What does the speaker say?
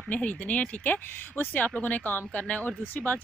आपने ख़रीदने हैं, ठीक है, उससे आप लोगों ने काम करना है। और दूसरी बात।